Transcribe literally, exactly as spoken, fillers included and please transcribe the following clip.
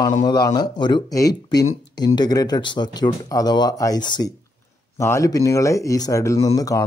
കാണുന്നതാണ് ഒരു എയ്റ്റ് പിൻ integrated circuit അഥവാ I C. നാല് പിന്നുകളെ ഈ സൈഡിൽ നിന്ന് കാണാം.